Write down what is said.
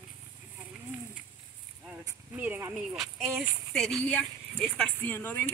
Miren, amigos, este día está siendo.